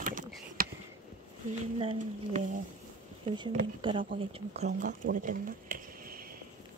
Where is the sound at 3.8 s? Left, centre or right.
Centre.